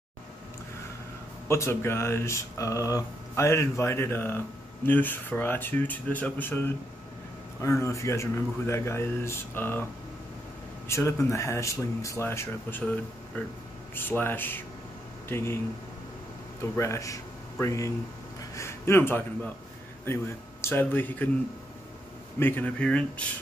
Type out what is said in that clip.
What's up, guys? I had invited Nosferatu to this episode. I don't know if you guys remember who that guy is. He showed up in the Hash Slinging Slasher episode, or slash dinging, the rash bringing, you know what I'm talking about. Anyway, sadly he couldn't make an appearance.